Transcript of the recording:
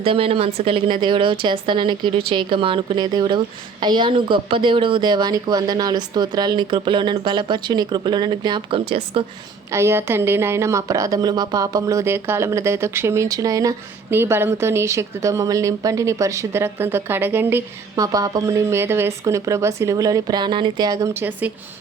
శుద్ధమైన మనసు కలిగిన దేవుడవు, చేస్తానన్న కీడు చేయక మానుకునే దేవుడవు. అయ్యా, నువ్వు గొప్ప దేవుడవు. దేవానికి వందనాలు, స్తోత్రాలు. నీ కృపలో నన్ను బలపరచు, నీ కృపలో నన్ను జ్ఞాపకం చేసుకో అయ్యా తండ్రి నాయన. మా అపరాధములు, మా పాపములు ఉదయకాలమున దయతో క్షమించు నాయన. నీ బలముతో, నీ శక్తితో మమ్మల్ని నింపండి. నీ పరిశుద్ధ రక్తంతో కడగండి. మా పాపము నీ మీద వేసుకుని ప్రభా, సిలువలోని ప్రాణాన్ని త్యాగం చేసి.